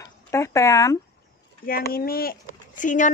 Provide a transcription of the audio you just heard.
Teh-tehan. Yang ini Sinyon.